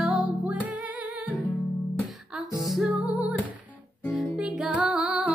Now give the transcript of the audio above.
Knowing I'll soon be gone.